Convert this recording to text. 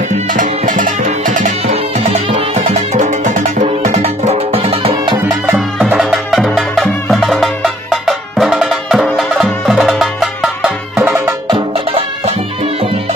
(no speech)